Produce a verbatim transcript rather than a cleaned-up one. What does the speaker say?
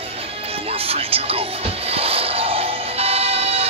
You are free to go.